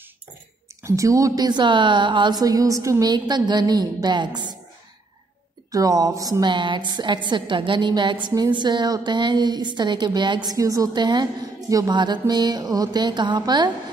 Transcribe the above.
Jute is also used to make the gunny bags, ropes, mats etcetera. Gunny bags means होते हैं इस तरह के बैग्स use होते हैं जो भारत में होते हैं। कहाँ पर?